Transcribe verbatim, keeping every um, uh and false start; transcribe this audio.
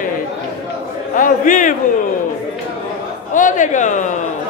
Ao vivo! Ô, negão!